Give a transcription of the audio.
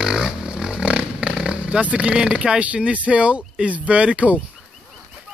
Just to give you an indication, this hill is vertical.